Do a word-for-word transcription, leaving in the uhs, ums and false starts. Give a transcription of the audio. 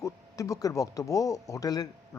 কর্তৃপক্ষের বক্তব্য, হোটেলের।